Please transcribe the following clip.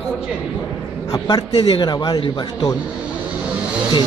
Aparte de grabar el bastón,